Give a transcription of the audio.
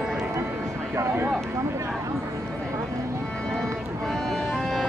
Gotta be.